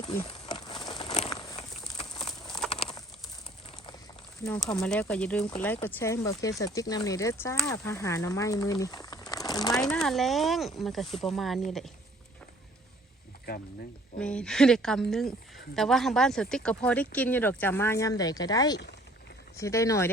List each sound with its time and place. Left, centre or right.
0.0 s a sound: centre
0.8 s crumpling: centre
2.0 s a sound: centre
2.6 s bird: centre
4.4 s speech: centre
14.2 s speech: centre